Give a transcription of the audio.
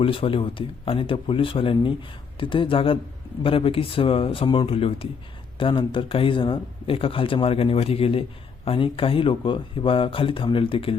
पोलीसवाले होते आणि त्या पोलीसवाल्यांनी तिथे जागा बऱ्यापैकी सांभाळून ठेवली होती. त्यानंतर काही जण एका खालच्या मार्गाने वरी गेले आणि काही लोक हे खाली थांबलेले होते.